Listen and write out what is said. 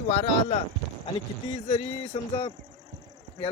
वारा आला आणि किती जरी समजा.